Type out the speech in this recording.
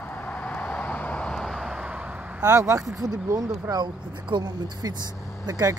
Ah, wacht ik voor die blonde vrouw te komen met de fiets. Dan kijk.